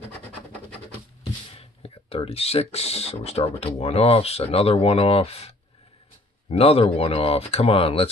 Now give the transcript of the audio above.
We got 36. So we start with the one-offs. Another one-off. Another one-off. Come on, let's